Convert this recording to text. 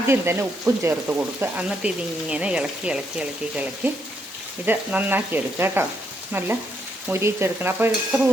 ആദ്യം തന്നെ ഉപ്പും ചേർത്ത് കൊടുക്കുക. എന്നിട്ട് ഇതിങ്ങനെ ഇളക്കി ഇളക്കി ഇളക്കി ഇളക്കി ഇത് നന്നാക്കി എടുക്കുക കേട്ടോ. നല്ല മൊരിയിച്ചെടുക്കണം. അപ്പോൾ എത്ര